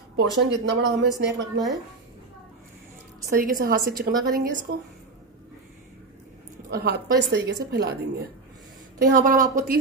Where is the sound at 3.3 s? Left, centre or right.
Right.